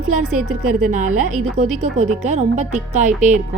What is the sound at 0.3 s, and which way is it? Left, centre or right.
Speech, centre.